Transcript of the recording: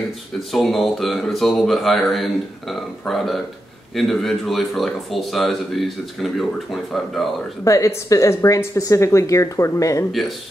It's sold in Ulta, but it's a little bit higher end product. Individually, for like a full size of these, it's going to be over $25. But it's as brand specifically geared toward men. Yes.